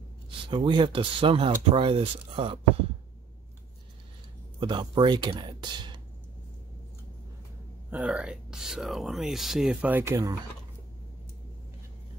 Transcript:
So we have to somehow pry this up without breaking it. All right, so let me see if I can.